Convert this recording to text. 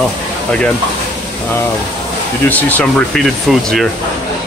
Again, you do see some repeated foods here.